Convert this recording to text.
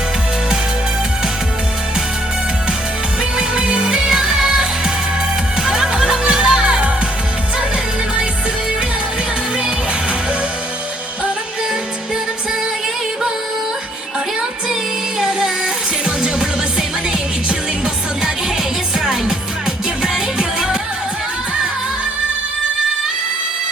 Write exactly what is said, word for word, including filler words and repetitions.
Ring ring ring the alarm. 여러분 감사합니다. 찾는 내 머릿속을 ring ring ring. 뻔한 특별함 사이 뭐 어렵지 않아. 제일 먼저 불러봐 say my name. 이 찔림 벗어나게 해. Yes right. Get ready.